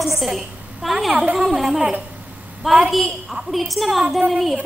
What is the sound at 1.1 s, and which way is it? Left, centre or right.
Speech, right.